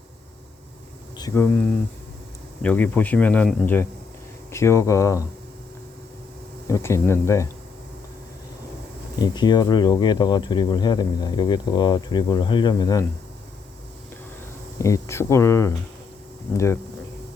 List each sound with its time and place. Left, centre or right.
1.2 s speech: centre
6.7 s speech: centre
9.2 s speech: centre
14.8 s speech: centre